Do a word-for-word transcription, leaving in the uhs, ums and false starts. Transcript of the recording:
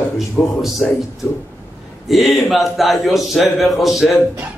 שהקדוש ברוך הוא עושה איתו. אם אתה יושב וחושב.